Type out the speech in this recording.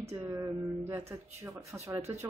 De la toiture, enfin sur la toiture.